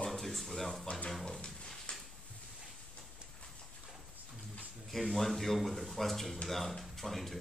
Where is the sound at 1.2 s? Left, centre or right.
Left.